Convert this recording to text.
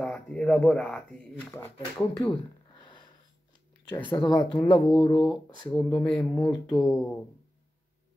Stati elaborati in parte al computer. Cioè è stato fatto un lavoro, secondo me, molto